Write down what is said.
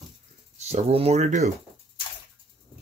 Several more to do.